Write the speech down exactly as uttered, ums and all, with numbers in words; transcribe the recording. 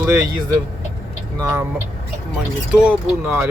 Коли я їздив на М- Манітобу, на.